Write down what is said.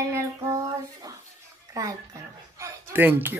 Channel को subscribe करो। Thank you.